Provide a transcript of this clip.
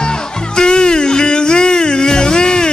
Dile, dile, dile.